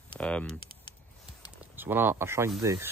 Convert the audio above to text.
So when I shined this,